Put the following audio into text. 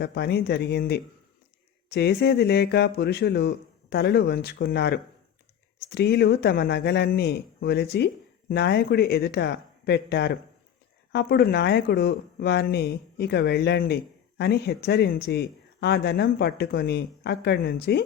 పని జరిగింది. చేసేది లేక పురుషులు తలలు వంచుకున్నారు. స్త్రీలు తమ నగలన్నీ ఒలిచి నాయకుడి ఎదుట పెట్టారు. అప్పుడు నాయకుడు వారిని ఇక వెళ్ళండి అని హెచ్చరించి ఆ ధనం పట్టుకొని అక్కడి నుంచి.